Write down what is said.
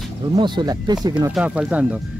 Hermoso, la especie que nos estaba faltando.